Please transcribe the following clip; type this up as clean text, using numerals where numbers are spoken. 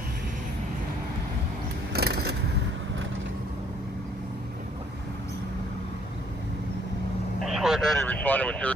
430 responding with